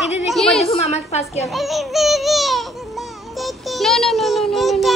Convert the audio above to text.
इधर देखो, देखो मामा के पास क्या। No no no no no no.